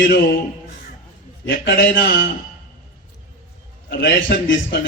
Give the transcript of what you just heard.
మీరు ఎక్కడైనా రేషన్ తీసుకొని.